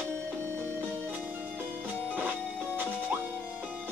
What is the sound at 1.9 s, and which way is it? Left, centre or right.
Music, right.